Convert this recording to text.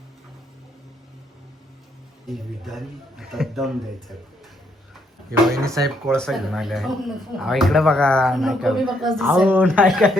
विधानी आता दम द्यायचा. हे वहिनी साहेब कोळसा घेऊन आले आहे. अहो, इकडे बघा, नाही का? अहो, नाही का?